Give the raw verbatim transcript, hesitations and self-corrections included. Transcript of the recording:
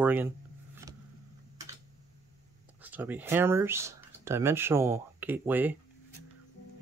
Oregon. Stubby Hammers, Dimensional Gateway.